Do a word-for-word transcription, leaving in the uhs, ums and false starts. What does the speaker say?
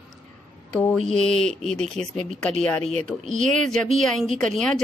तो ये ये देखिए इसमें भी कली आ रही है। तो ये जब ही आएंगी कलियां।